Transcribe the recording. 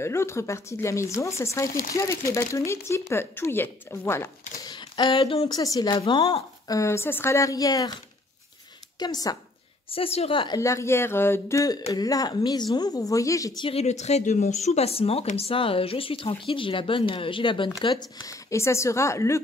L'autre partie de la maison, ça sera effectué avec les bâtonnets type touillette. Voilà. Donc ça c'est l'avant, ça sera l'arrière comme ça. Ça sera l'arrière de la maison. Vous voyez, j'ai tiré le trait de mon soubassement. Comme ça, je suis tranquille, j'ai la bonne cote. Et ça sera le